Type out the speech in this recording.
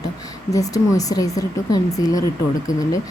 Just moisturiser ഇട്ടു, concealer ഇട്ട് കൊടുക്കുന്നുണ്ട്.